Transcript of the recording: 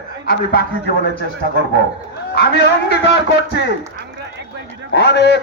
আমি বাকি জীবনে চেষ্টা করব। আমি অঙ্গীকার করছি। অনেক।